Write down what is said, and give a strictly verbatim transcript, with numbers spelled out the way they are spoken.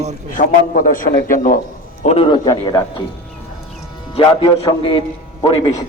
সম্মান প্রদর্শনের জন্য অনুরোধ জানিয়ে রাখছি। জাতীয় সঙ্গীত পরিবেশিত।